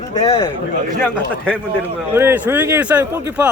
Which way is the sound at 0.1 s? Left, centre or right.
Centre.